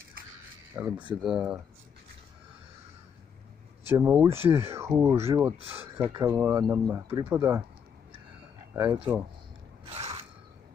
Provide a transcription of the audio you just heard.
Nadam se da ćemo ući u život kakav nam pripada. A eto,